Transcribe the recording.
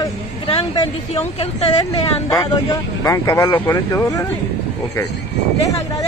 Gran bendición que ustedes me han dado. Yo. ¿Van a acabar los $40? Sí. Ok. Les agradezco.